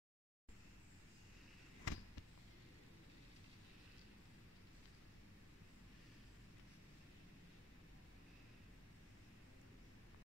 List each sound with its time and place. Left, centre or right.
1.9 s basketball bounce: left